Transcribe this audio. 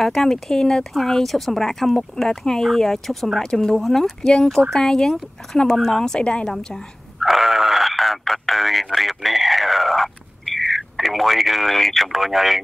កម្មវិធីនៅថ្ងៃឈប់សម្រាកខាងមុខ ដែលថ្ងៃឈប់សម្រាកជំនួសហ្នឹង យើងគោលការណ៍យើងក្នុងបំណងស្អីដែរអាដាមចា? តាមពិតទៅយើងរៀបនេះ ទី1គឺជំរុញឲ្យ